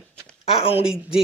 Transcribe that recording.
I only did.